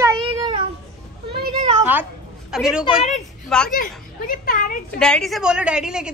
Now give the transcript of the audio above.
इधर आओ, इधर आओ। हाथ अभी रुको, मुझे डैडी से बोलो, डैडी लेके।